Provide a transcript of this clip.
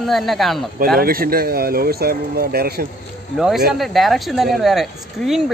തന്നെ കാണണം. ലോകേഷ് സാറിന്റെ ഡയറക്ഷൻ, ലോകേഷ് സാറിന്റെ ഡയറക്ഷൻ തന്നെയാണ് വേറെ. സ്ക്രീൻ.